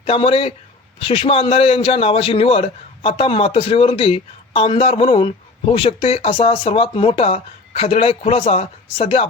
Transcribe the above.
त्यामुळे सुषमा अंधारे यांच्या नावाची निवड आता मातोश्रीवरून ती आमदार म्हणून होऊ शकते, असा सर्वात मोठा खात्रीलायक खुलासा सध्या.